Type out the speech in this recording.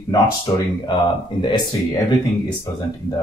Not storing in the S3. Everything is present in the